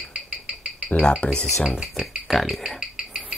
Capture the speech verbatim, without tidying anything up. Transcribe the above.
la precisión de este calibre.